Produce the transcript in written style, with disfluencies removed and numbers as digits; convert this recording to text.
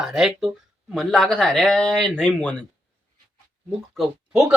અરે એક તો મને લાગે છે અરે નહીં મોને. હું કહું.